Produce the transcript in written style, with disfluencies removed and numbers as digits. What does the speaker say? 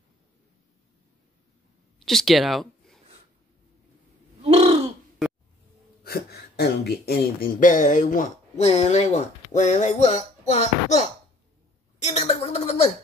Just get out. I don't get anything that I want, when I want, when I want, want, want.